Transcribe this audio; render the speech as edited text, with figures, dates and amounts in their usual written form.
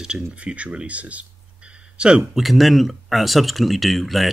it in future releases. So we can then subsequently do layer.